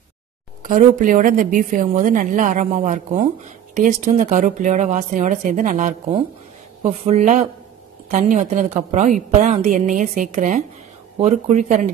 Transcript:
கருவேப்பிலையோட இந்த பீஃப் வேகும்போது நல்லா அரோமாவாக இருக்கும். டேஸ்ட்டும் இந்த கருவேப்பிலையோட வாசனையோடு சேர்ந்து நல்லாயிருக்கும். இப்போ ஃபுல்லாக தண்ணி வற்றுனதுக்கப்புறம் இப்போ தான் வந்து எண்ணெயே சேர்க்குறேன். ஒரு குழிக்கரண்டி.